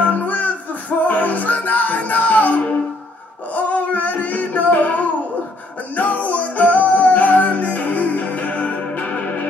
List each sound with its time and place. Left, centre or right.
0.0 s music: left